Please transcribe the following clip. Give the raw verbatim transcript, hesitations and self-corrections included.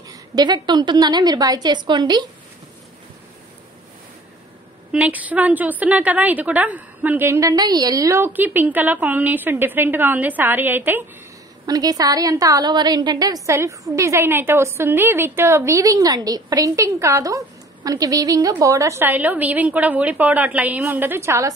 Defect ఉంటుందనే మీరు by చేసుకోండి. నెక్స్ట్ వన్ చూస్తున్నారు కదా, ఇది కూడా మనకి ఏంటంటే ఎల్లోకి pink colour combination different గా ఉంది శారీ అయితే. మనకి శారీ అంతా ఆల్ ఓవర్ ఏంటంటే సెల్ఫ్ డిజైన్ అయితే వస్తుంది విత్ వీవింగ్ అండి, ప్రింటింగ్ కాదు. మనకి వీవింగ్ బోర్డర్ స్టైల్లో, వీవింగ్ కూడా ఊడిపోవడం అట్లా ఏమి ఉండదు, చాలా.